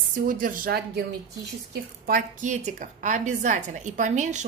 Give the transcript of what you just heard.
Все держать в герметических пакетиках обязательно. И поменьше.